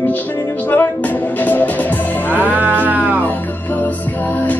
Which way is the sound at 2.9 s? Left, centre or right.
Right.